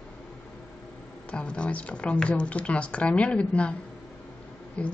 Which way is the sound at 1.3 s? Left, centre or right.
Centre.